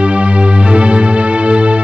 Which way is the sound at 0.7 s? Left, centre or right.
Right.